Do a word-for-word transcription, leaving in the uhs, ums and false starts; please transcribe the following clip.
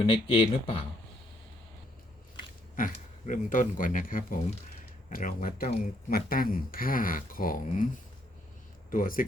ในเกณฑ์หรือเปล่า อ่ะ เริ่มต้นก่อนนะครับผม เรามาต้องมาตั้งค่าของ ตัว